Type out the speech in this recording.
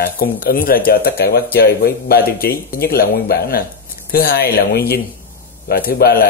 Cung ứng ra cho tất cả các bác chơi với ba tiêu chí. Thứ nhất là nguyên bản nè, thứ hai là nguyên zin và thứ ba là.